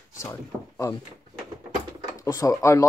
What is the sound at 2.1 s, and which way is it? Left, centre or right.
Speech, left.